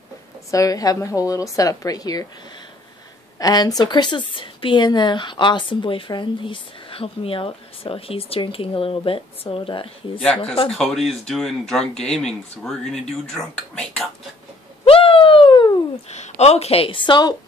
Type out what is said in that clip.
So I have my whole little setup right here. And so Chris is being an awesome boyfriend. He's helping me out. So he's drinking a little bit so that he's Yeah, because Cody's doing drunk gaming, so we're gonna do drunk makeup. Woo! Okay, so